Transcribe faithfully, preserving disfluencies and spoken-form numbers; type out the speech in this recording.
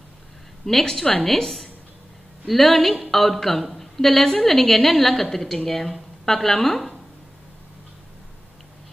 Next one is learning outcome. இந்த லெசனில் நீங்கள் என்னென்னலாம் கற்றுக்கிட்டீங்க பார்க்கலாமா?